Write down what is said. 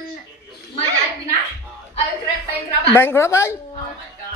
មកយាយពីណាឪក្រេប bankrupt. Bankrupt ហើយ។